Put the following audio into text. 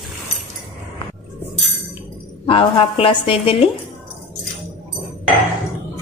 ଆଉ half glass ଦେଇଦେଲି।